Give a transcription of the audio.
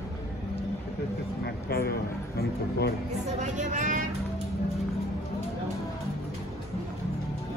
Este es mercado Benito Juárez. Se va a llevar.